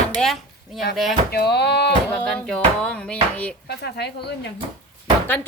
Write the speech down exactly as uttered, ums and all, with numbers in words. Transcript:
แดงมีอย่างแดง จอ มีผักกันจองมีอย่างอีก ภาษาไทยเขาเอื้นอย่าง ผักกัน